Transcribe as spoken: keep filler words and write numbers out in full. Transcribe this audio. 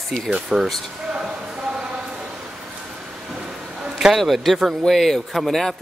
Seat here first. Kind of a different way of coming at